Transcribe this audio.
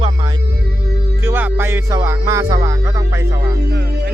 ความหมาย คือว่าไปสว่างมาสว่างก็ต้องไปสว่าง เอออัน